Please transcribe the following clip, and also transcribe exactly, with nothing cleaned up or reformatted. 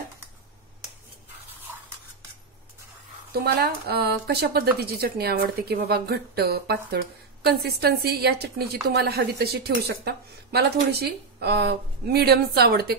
तुम्हाला कशा पद्धतीची चटणी आवडते की बाबा घट्ट पातळ कन्सिस्टन्सी या चटणीची तुम्हाला हवी तशी ठेवू शकता. मला थोडीशी मीडियमच आवडते.